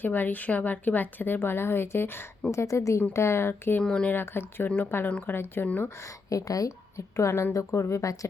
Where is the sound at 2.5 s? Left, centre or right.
Left.